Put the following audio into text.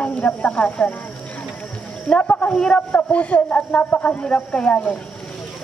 Napakahirap takasan. Napakahirap tapusin at napakahirap kayanin.